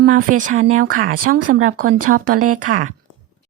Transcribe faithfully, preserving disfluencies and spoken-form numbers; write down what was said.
มาเฟียชาแนลค่ะ ช่องสำหรับคนชอบตัวเลขค่ะ